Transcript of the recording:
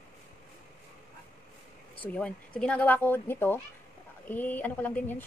So, yun. So, ginagawa ko nito, ano ko lang din yan.